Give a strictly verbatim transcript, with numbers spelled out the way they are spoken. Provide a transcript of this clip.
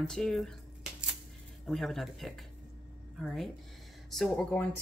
Two, and we have another pick. All right. So what we're going to